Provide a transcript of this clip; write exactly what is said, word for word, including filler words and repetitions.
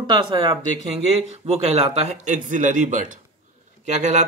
सा आप देखेंगे वो कहलाता है एक्सिलरी बड। क्या कहलाता?